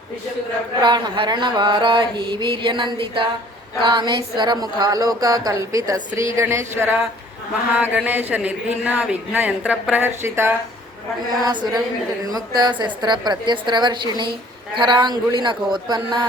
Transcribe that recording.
ప్రాణహరణ వారాహి వీర్యనందిత కామేశ్వర ముఖాలోక కల్పిత శ్రీ గణేశ్వర మహాగణేశ నిర్భిన్న విఘ్నయంత్ర ప్రహర్షిత నిర్ముక్త శస్త్ర ప్రత్యస్త్రవర్షిణి ఖరాంగుళినఖోత్పన్న.